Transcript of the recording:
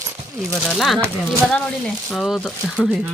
ಇವದಲ್ಲ. ಇವದ ನೋಡಿಲ್ಲ. ಹೌದು.